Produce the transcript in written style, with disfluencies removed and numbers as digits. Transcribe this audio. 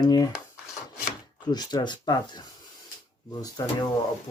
Klucz teraz spadł, bo stawiało opór.